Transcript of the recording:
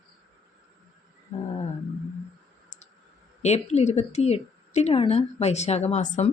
April 28-നാണ് വൈശാഖ മാസം.